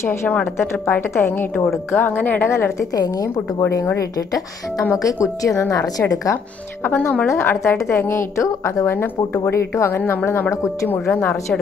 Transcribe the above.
ശേഷം അടുത്ത ട്രിപ്പായിട്ട് തേങ്ങ ഇട്ട് കൊടുക്കുക. അങ്ങനെ ഇടകലർത്തി തേങ്ങയും പുട്ടുപൊടിയും കൂടി ഇട്ടിട്ട് നമുക്ക് കുറ്റി ഒന്ന് നിറച്ചെടുക്കാം. അപ്പം നമ്മൾ അടുത്തായിട്ട് തേങ്ങ ഇട്ടു, അതുപോലെ തന്നെ പുട്ടുപൊടി ഇട്ടു. അങ്ങനെ നമ്മൾ നമ്മുടെ കുറ്റി മുഴുവൻ നിറച്ചെടുക്കും.